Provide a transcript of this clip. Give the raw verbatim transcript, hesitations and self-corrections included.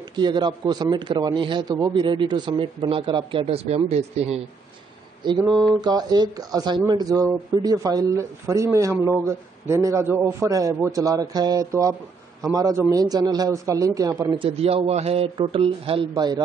की अगर आपको सबमिट करवानी है तो वो भी ready to submit बनाकर आपके एड्रेस पे हम भेजते हैं। इग्नू का एक असाइनमेंट जो P D F file free में हम लोग देने का जो ऑफर है वो चला रखा है, तो आप हमारा जो मेन चैनल है उसका लिंक यहाँ पर नीचे दिया हुआ है, total help bye.